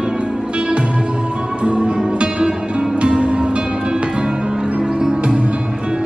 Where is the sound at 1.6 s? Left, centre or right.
Right.